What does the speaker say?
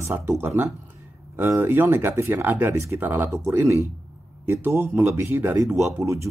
1 karena ion negatif yang ada di sekitar alat ukur ini itu melebihi dari 20 juta.